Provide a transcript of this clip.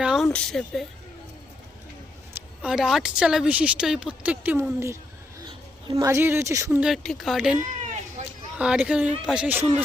Round শেপে। আর আটচালা বিশিষ্ট এই প্রত্যেকটি মন্দির। আর মাঝেই রয়েছে সুন্দর একটি গার্ডেন। আর এখানে পাশে সুন্দর।